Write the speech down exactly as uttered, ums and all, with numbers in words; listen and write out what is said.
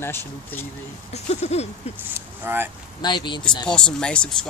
National T V. Alright. Maybe international. This possum may subscribe.